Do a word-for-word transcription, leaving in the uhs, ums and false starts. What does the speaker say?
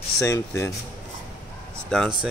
Same thing. It's dancing.